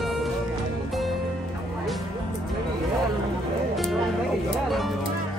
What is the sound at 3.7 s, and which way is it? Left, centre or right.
Music, centre.